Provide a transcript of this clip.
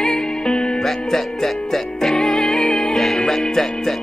Rat tat tat tat tat. Yeah, rat tat tat.